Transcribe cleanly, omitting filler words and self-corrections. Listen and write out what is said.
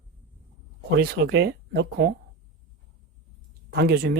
고리 속에 넣고 당겨주면.